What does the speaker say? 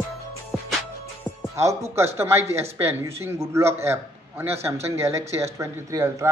How to customize S Pen using Good Lock app on your Samsung Galaxy S23 Ultra.